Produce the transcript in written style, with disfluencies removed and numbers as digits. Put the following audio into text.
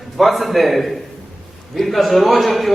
29. Він каже: Роджер.